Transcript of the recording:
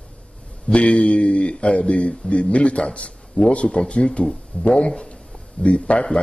The militants will also continue to bomb the pipeline.